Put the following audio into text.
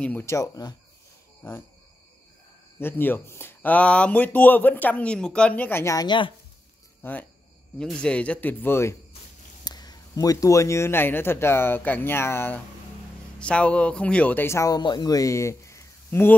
Một chậu nữa. Đấy. Rất nhiều. Muôi tua vẫn 100.000 một cân nhé cả nhà nhá. Đấy. Những dề rất tuyệt vời. Muôi tua như này nó thật là cả nhà sao không hiểu tại sao mọi người mua.